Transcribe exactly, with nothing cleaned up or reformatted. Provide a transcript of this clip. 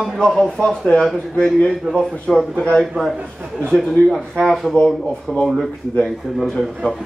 Die lag al vast ergens, ik weet niet eens bij wat voor soort bedrijf, maar we zitten nu aan Ga Gewoon of Gewoon Luk te denken. Maar dat is even een grapje.